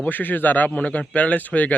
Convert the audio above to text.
অবশেষে যারা মনে করেন প্যারালাইজড হয়ে গেছে।